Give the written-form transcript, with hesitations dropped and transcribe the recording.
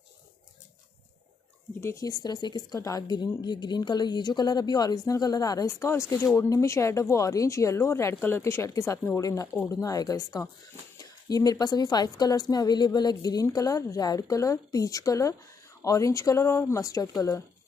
ये देखिए इस तरह से एक इसका डार्क ग्रीन, ये ग्रीन कलर, ये जो कलर अभी ओरिजिनल कलर आ रहा है इसका, और इसके जो ओढ़ने में शेड है वो ऑरेंज, येलो और रेड कलर के शेड के साथ में ओढ़ना आएगा इसका। ये मेरे पास अभी 5 कलर्स में अवेलेबल है, green colour, red colour, peach colour, orange colour और मस्टर्ड कलर।